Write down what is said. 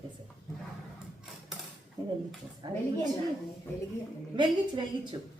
వెలిగించు వెలిగించు.